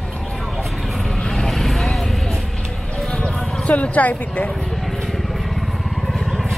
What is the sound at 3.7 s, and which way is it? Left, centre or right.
Speech, left.